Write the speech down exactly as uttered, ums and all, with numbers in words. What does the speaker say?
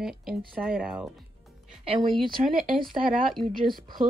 Inside out. And when you turn it inside out, you just pull.